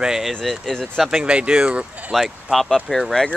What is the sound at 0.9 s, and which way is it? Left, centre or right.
Speech, centre.